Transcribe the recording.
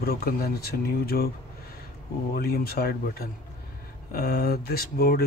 Broken, then it's a new job. Volume side button. This board.